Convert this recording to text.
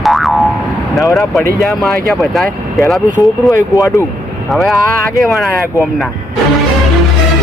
નવરા પડી જાય માં ક્યાં બધા. પેલા બી છોકરું આવ્યું ગોડું, હવે આ આગેવાન આયા ગોમના.